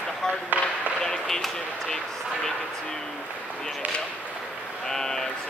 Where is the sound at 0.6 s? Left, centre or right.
Right.